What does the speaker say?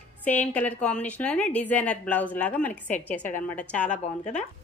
Same colour combination లోనే designer blouse లాగా మనకి సెట్ చేశాడు అనమాట. చాలా బాగుంది కదా.